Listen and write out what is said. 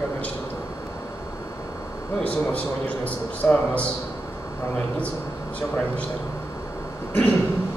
1 четвертых. Ну и сумма всего нижнего столбца у нас равна единице. Все правильно посчитали.